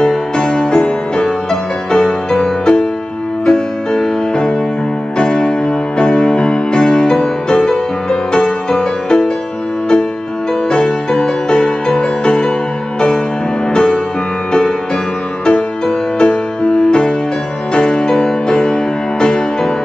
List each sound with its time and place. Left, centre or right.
0.0 s music: centre
10.7 s music: left
16.2 s music: left